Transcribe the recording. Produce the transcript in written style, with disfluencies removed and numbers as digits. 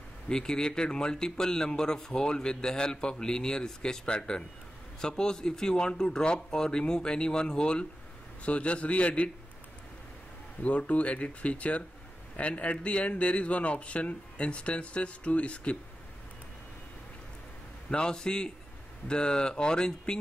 We created multiple number of hole with the help of linear sketch pattern. Suppose if you want to drop or remove any one hole, so just re-edit, go to edit feature, and at the end there is one option, instances to skip. Now see the orange pink.